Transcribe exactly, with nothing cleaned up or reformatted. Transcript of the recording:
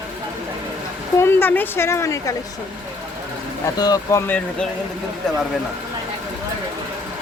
কম দামে সেরা মানের কালেকশন। এত কমের ভিতরে কিন্তু কেউ দিতে পারবে না।